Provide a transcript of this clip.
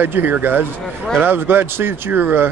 You're here, guys. And I was glad to see that you're